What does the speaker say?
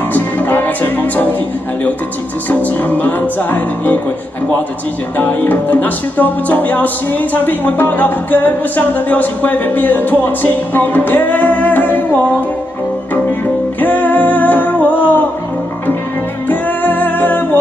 打开尘封抽屉，还留着几只手机，满载的衣柜还挂着几件大衣，但那些都不重要。新产品会报道，跟不上的流行会被别人唾弃。哦，给我，给我，给我。